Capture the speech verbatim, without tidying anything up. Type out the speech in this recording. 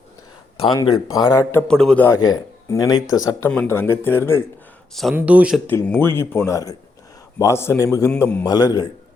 தாங்கள் பாராட்டப்படுவதாக நினைத்த சட்டமன்ற அங்கத்தினர்கள் சந்தோஷத்தில் மூழ்கி போனார்கள். வாசனை மிகுந்த மலர்கள்.